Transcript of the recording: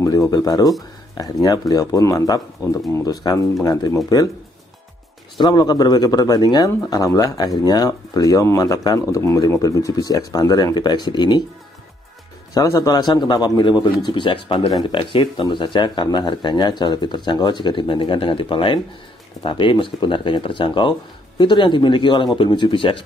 Membeli mobil baru. Akhirnya beliau pun mantap untuk memutuskan mengganti mobil. Setelah melakukan berbagai perbandingan, alhamdulillah akhirnya beliau memantapkan untuk membeli mobil Mitsubishi Xpander yang tipe Exceed ini. Salah satu alasan kenapa memilih mobil Mitsubishi Xpander yang tipe Exceed tentu saja karena harganya jauh lebih terjangkau jika dibandingkan dengan tipe lain. Tetapi meskipun harganya terjangkau, fitur yang dimiliki oleh mobil Mitsubishi.